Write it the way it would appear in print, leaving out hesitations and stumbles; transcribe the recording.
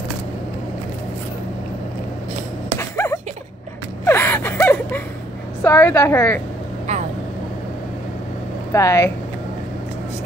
Sorry that hurt. Ow. Bye.